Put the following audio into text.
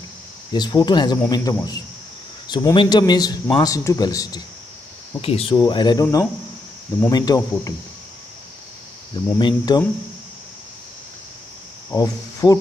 Yes, photon has a momentum also. So momentum is mass into velocity. Okay, so I write down now the momentum of photon. The momentum of photon.